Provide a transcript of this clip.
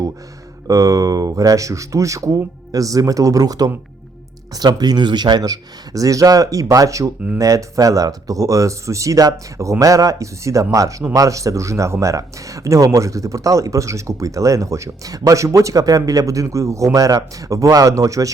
Горящу штучку з металобрухтом. З трампліною, звичайно ж. Заїжджаю і бачу Нед Феллера, тобто сусіда Гомера і сусіда Мардж. Ну, Мардж — це дружина Гомера. В нього може відкрити портал і просто щось купити, але я не хочу. Бачу ботика прямо біля будинку Гомера, вбиваю одного чувачка.